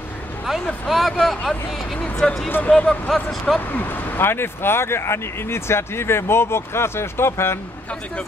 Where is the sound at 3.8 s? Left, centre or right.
Left.